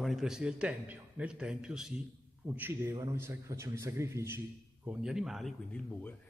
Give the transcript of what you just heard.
Nei pressi del Tempio. Nel Tempio si uccidevano, facevano i sacrifici con gli animali, quindi il bue.